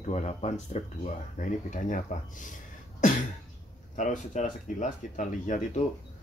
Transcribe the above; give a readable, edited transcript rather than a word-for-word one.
28-2. Nah, ini bedanya apa? Kalau secara sekilas kita lihat itu